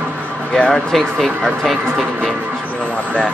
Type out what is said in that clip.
Yeah, our tank is taking damage. We don't want that.